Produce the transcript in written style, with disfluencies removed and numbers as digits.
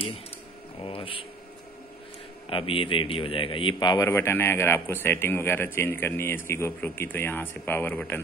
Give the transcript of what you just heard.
और अब ये रेडी हो जाएगा। ये पावर बटन है, अगर आपको सेटिंग वगैरह चेंज करनी है इसकी गोप्रो की तो यहाँ से पावर बटन।